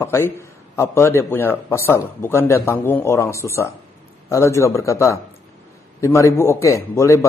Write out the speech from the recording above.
Pakai apa dia punya pasal, bukan dia tanggung orang susah. Ada juga berkata, 5.000 okey, boleh.